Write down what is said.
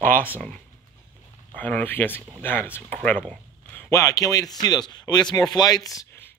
Awesome. I don't know if you guys, that is incredible. Wow, I can't wait to see those. Oh, we got some more flights.